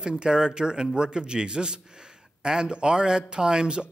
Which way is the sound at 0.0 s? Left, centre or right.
Centre.